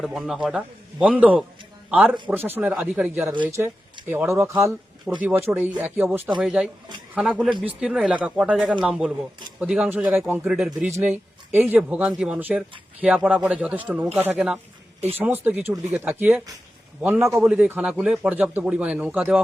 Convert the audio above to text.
বন্যা হওয়াটা বন্ধ হোক। আর প্রশাসনের আধিকারিক যারা রয়েছে, এই অরোরা খাল প্রতি বছর এই একই অবস্থা হয়ে যায়। খানাকুলের বিস্তীর্ণ এলাকা, কটা জায়গার নাম বলবো, অধিকাংশ জায়গায় কংক্রিটের ব্রিজ নেই। এই যে ভোগান্তি মানুষের, খেয়া পড়া পরে যথেষ্ট নৌকা থাকে না। এই সমস্ত কিছুর দিকে তাকিয়ে বন্যা কবলিত এই খানাকুলে পর্যাপ্ত পরিমাণে নৌকা দেওয়া।